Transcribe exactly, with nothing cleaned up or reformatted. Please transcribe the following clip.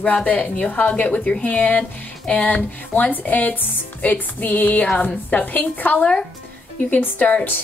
Rub it and you hug it with your hand, and once it's it's the, um, the pink color, you can start.